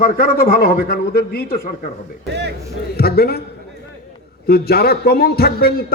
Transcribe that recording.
সরকারও তো ভালো হবে, কারণ ওদের দিয়েই তো সরকার হবে, থাকবে না? তো যারা কমন থাকবেন।